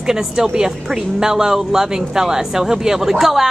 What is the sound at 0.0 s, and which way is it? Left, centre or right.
A woman's voice, centre.